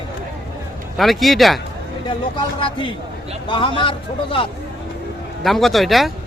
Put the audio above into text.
তাহলে কি এটা? এটা লোকাল রাথি, বাহামার ছোট জাত। দাম কত এটা?